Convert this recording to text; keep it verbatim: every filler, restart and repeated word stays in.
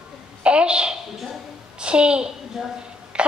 S T.